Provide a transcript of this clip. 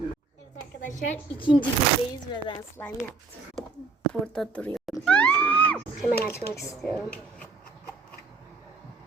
Evet arkadaşlar, ikinci gündeyiz ve ben slime yaptım. Burada duruyor. Hemen açmak istiyorum.